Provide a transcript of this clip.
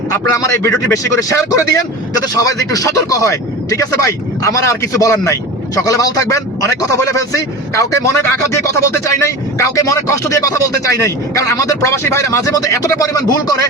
আপনারা আমার এই ভিডিওটি বেশি করে শেয়ার করে দিয়েন, যাতে সবাই একটু সতর্ক হয়। ঠিক আছে ভাই, আমার আর কিছু বলার নাই। সকলে ভালো থাকবেন। অনেক কথা বলে ফেলছি, কাউকে মনে আঘাত দিয়ে কথা বলতে চাই নাই, কাউকে মনে কষ্ট দিয়ে কথা বলতে চাই নাই, কারণ আমাদের প্রবাসী ভাইরা মাঝে মধ্যে এতটা পরিমাণ ভুল করে।